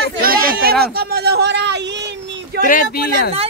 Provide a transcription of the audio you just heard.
Tienen que esperar. Como 2 horas ahí, ni yo 3 días.